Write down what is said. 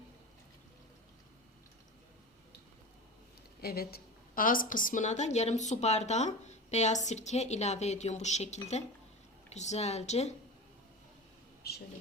Evet. Ağız kısmına da yarım su bardağı beyaz sirke ilave ediyorum bu şekilde. Güzelce şöyle.